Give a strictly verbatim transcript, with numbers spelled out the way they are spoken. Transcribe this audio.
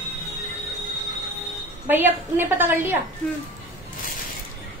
भैया ने पता कर लिया? हम्म।